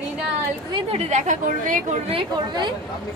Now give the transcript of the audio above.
মৃণাল কদিন ধরে দেখা করবে করবে করবে।